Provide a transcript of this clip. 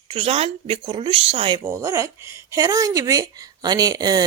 Tüzel bir kuruluş sahibi olarak herhangi bir hani